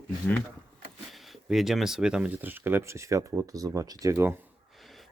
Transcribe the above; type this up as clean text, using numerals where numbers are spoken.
Wyjedziemy sobie, tam będzie troszeczkę lepsze światło, to zobaczycie go.